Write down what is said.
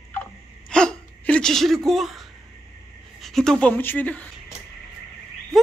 Ele desligou. Então vamos, filha.